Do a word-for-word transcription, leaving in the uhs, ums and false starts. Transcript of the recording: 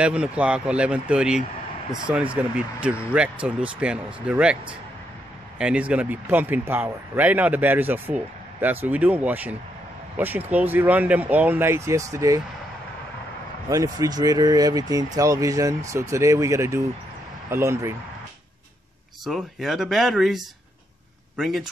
eleven o'clock or eleven thirty, the sun is gonna be direct on those panels, direct. And it's gonna be pumping power. Right now, the batteries are full. That's what we're doing, washing. Washing clothes, we run them all night yesterday. On the refrigerator, everything, television. So today we gotta do a laundry. So here are the batteries. Bringing